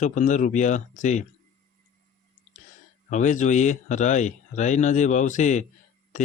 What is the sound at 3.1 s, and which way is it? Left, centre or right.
Speech, left.